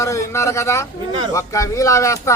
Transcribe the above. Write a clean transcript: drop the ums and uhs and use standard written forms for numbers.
విన్నారు కదా, ఒక్క వీలా వేస్తా.